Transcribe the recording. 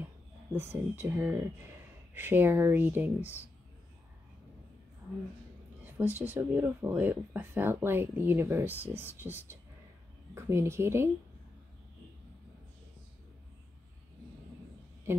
Listened to her share her readings. It was just so beautiful. I felt like the universe is just communicating. And